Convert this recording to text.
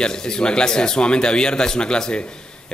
Es una clase sumamente abierta, es una clase.